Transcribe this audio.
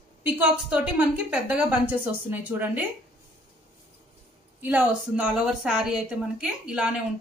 Peacocks తోటి మనకి పెద్దగా బంచెస్ వస్తున్నాయి చూడండి. ఇలా వస్తుంది ఆల్ ఓవర్ శారీ అయితే మనకి ఇలానే ఉంటుంది.